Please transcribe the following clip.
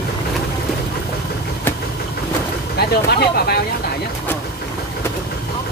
Cái đưa bắt hết vào bao nhá, tải nhá.